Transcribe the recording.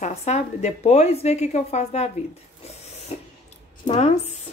Sabe? Depois ver o que que eu faço da vida. Mas.